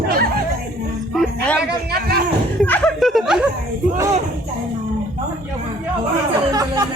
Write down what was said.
ใจมา ขอให้เจริญเจริญ.